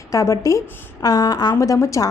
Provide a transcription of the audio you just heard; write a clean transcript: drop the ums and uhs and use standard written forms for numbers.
కాబట్టి ఆముదము.